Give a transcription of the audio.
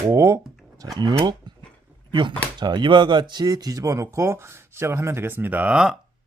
5, 자, 6, 6. 자, 이와 같이 뒤집어 놓고 시작을 하면 되겠습니다.